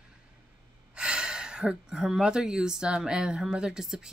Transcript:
Her mother used them, and her mother disappeared.